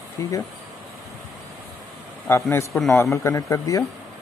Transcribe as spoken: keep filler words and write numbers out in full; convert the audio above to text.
ठीक है, आपने इसको नॉर्मल कनेक्ट कर दिया।